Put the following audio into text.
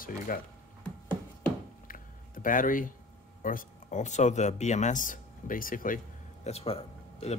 So you got the battery, or also the BMS, basically. That's what the